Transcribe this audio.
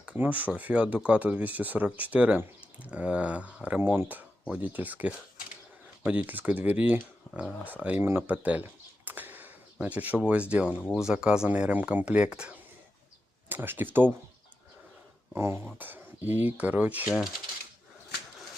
Ну що, Fiat Ducato 244, ремонт водительской двери, а именно петель. Значит, что было сделано? Был заказанный ремкомплект штифтов. Вот. И, короче,